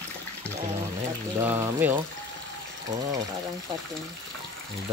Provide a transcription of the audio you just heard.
Dito naman, ayun, ang dami oh. Wow. Parang pating. Ang